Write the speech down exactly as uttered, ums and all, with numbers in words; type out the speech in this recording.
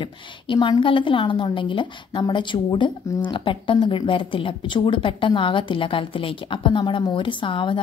ഈ മൺകലത്തിലാണെന്നുണ്ടെങ്കിൽ നമ്മുടെ ചൂട് പെട്ടെന്ന് വരത്തില്ല, ചൂട് പെട്ടെന്നാകത്തില്ല കലത്തിലേക്ക്. അപ്പം നമ്മുടെ മോര് സാവധാനം.